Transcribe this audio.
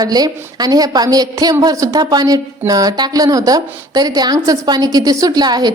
आणि हे मी एक थेंबभर सुद्धा पाणी टाकलं नव्हतं तरी ते अंगचंच पाणी किती सुटलं आहे.